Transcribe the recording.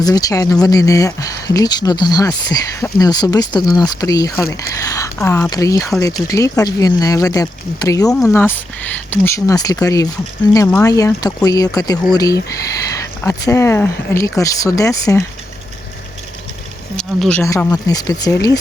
Звичайно, вони не лічно до нас, не особисто до нас приїхали, а приїхали тут лікар, він веде прийом у нас, тому що в нас лікарів немає такої категорії. А це лікар з Одеси, дуже грамотний спеціаліст.